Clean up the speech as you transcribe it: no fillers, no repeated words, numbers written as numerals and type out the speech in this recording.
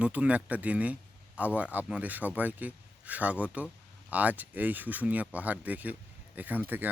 নতুন একটা দিনে আবার আপনাদের সবাইকে স্বাগত। আজ এই শুশুনিয়া পাহাড় দেখে এখান থেকে।